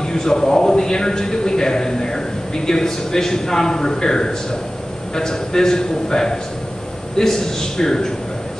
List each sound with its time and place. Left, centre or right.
0.0 s a man's voice: left